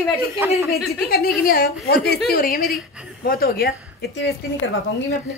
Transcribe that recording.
बैठी क्या मेरी बेइज्जती करने के लिए आया? बहुत बेइज्जती हो रही है मेरी, बहुत हो गया, इतनी बेइज्जती नहीं करवा पाऊंगी मैं अपनी।